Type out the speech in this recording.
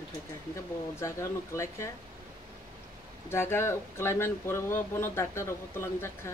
Phaikha hingke bo jaga no kwlaikha, jaga kwlaimani pore o bono doctor rogo twlangjakha.